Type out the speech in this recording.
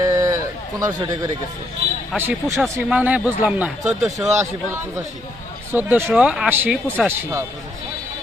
1500 টাকা করে গেছে। 80 85 মানে বুঝলাম না। 1480 85। 1480 85। হ্যাঁ, 85।